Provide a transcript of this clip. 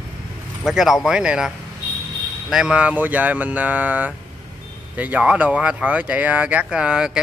Mấy cái đầu máy này nè, anh em mua về mình chạy vỏ đồ hay thở chạy gác.